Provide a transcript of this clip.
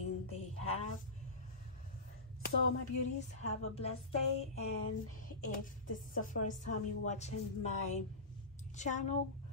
They have. So my beauties, have a blessed day, and if this is the first time you're watching my channel,